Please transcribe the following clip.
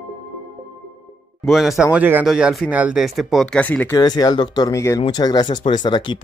Bueno, estamos llegando ya al final de este podcast y le quiero decir al doctor Miguel, muchas gracias por estar aquí.